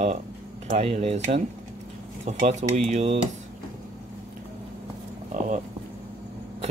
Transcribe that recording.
Dry resin. So first we use our.